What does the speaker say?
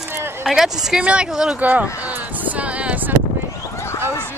I got you screaming like a little girl. I was.